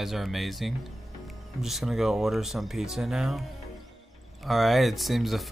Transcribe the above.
Guys are amazing. I'm just gonna go order some pizza now. Alright, it seems the